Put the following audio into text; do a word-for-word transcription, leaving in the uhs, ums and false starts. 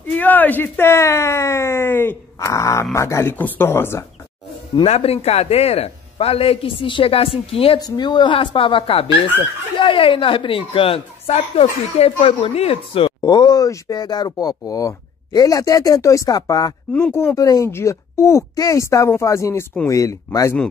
E hoje tem... Ah, Magali Custosa. Na brincadeira, falei que se chegasse em quinhentos mil eu raspava a cabeça. E aí, aí nós brincando. Sabe que eu fiquei? Foi bonito, só? Hoje pegaram o Popó. Ele até tentou escapar, não compreendia por que estavam fazendo isso com ele, mas não.